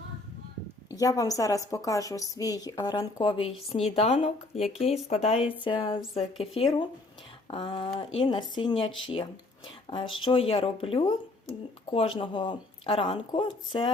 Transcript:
Я вам зараз покажу свій ранковий сніданок, який складається з кефіру і насіння чіа. Що я роблю кожного ранку, це